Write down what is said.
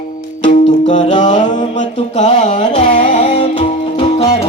Tukaram Tukaram Tukaram.